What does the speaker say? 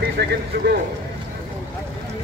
Seconds to go.